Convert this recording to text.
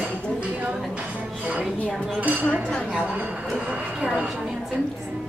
Right hand lady. Carol Johansson.